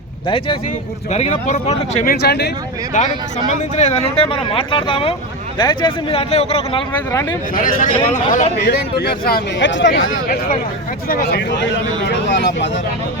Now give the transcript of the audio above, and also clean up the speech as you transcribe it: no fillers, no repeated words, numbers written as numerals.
దయచేసి జరిగిన పొరపాట్లు క్షమించండి. దానికి సంబంధించిన ఏదైనా ఉంటే మనం మాట్లాడదాము. దయచేసి మీ దాంట్లో ఒకరు నలుగురు ఐదు రండి. ఖచ్చితంగా, ఖచ్చితంగా, ఖచ్చితంగా. వాళ్ళ మదర్.